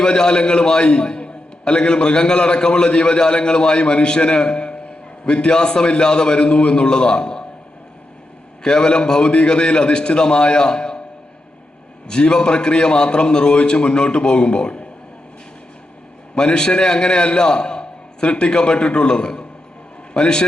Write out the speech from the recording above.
ജീവജാലങ്ങളുമായി അല്ലെങ്കിൽ മൃഗങ്ങളടക്കമുള്ള ജീവജാലങ്ങളുമായി മനുഷ്യന് വ്യത്യാസമില്ലാതെ വരുന്നു എന്നുള്ളതാണ്. കേവലം ഭൗതികതയിൽ അധിഷ്ഠിതമായ ജീവപ്രക്രിയ മാത്രം നിർവഹിച്ച് മുന്നോട്ട് പോകുമ്പോൾ മനുഷ്യനെ അങ്ങനെയല്ല സൃഷ്ടിക്കപ്പെട്ടിട്ടുള്ളത്. മനുഷ്യൻ.